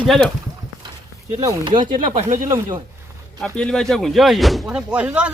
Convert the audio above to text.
ચાલો. કેટલા ઊંઝો, કેટલા પછલો, કેટલો ઊંઝો? આ પેલી બાજુ ઊંઝો છે. પોસે પોસે તો.